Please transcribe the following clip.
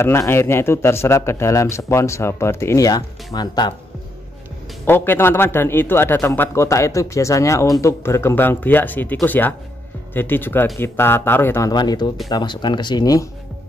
Karena airnya itu terserap ke dalam spons seperti ini ya. Mantap. Oke teman-teman, dan itu ada tempat kotak itu biasanya untuk berkembang biak si tikus ya. Jadi juga kita taruh ya teman-teman, itu kita masukkan ke sini.